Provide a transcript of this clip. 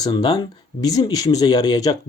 Bizim işimize yarayacak.